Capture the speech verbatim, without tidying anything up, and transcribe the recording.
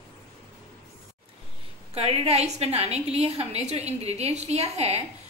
Curd rice बनाने के लिए हमने जो इंग्रेडिएंट्स लिया है।